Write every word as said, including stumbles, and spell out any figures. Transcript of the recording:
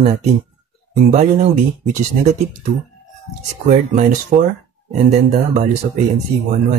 Natin yung value ng b, which is negative two, squared minus four, and then the values of a and c, one, one.